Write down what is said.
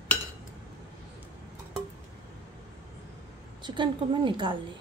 Chicken को मैं निकाल ली।